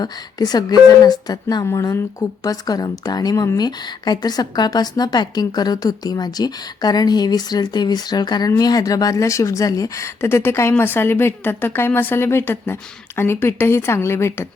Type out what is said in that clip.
की सगळेजण असतात ना, म्हणून खूपच करमतं. आणि मम्मी काहीतरी सकाळपासून पॅकिंग करत होती माझी, कारण हे विसरेल ते विसरेल, कारण मी हैदराबादला शिफ्ट झाली आहे, तर तिथे काही मसाले भेटतात तर काही मसाले भेटत नाही आणि पीठही चांगले भेटत.